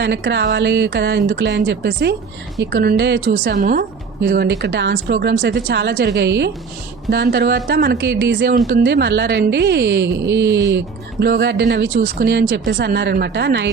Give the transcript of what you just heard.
వెనక్కి రావాలి కదా ఎందుకులే అని చెప్పేసి ఇక్కడ నుండే చూసాము. ఇదిగోండి ఇక్కడ డాన్స్ ప్రోగ్రామ్స్ అయితే చాలా జరిగాయి. దాని తర్వాత మనకి డీజే ఉంటుంది, మళ్ళా రండి ఈ గ్లో గార్డెన్ అవి చూసుకుని అని చెప్పేసి అన్నారనమాట. నైట్.